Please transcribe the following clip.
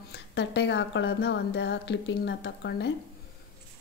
ತಟ್ಟೆಗೆ ಹಾಕ್ಕೊಳ್ಳೋದನ್ನ ಒಂದು ಕ್ಲಿಪ್ಪಿಂಗ್ನ ತಕ್ಕೊಂಡೆ.